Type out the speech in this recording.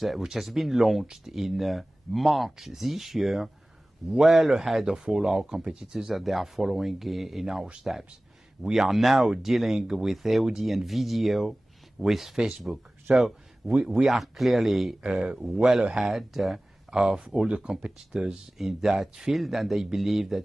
Which has been launched in March this year, well ahead of all our competitors that they are following in our steps. We are now dealing with AOD and video with Facebook. So we are clearly well ahead of all the competitors in that field, and I believe that.